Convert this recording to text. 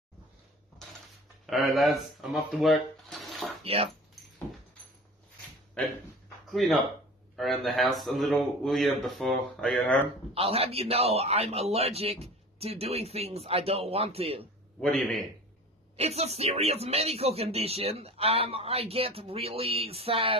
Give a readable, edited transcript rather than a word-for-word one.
Alright, lads, I'm off to work. Yep. And clean up around the house a little, will you, before I get home? I'll have you know I'm allergic to doing things I don't want to. What do you mean? It's a serious medical condition, and I get really sad.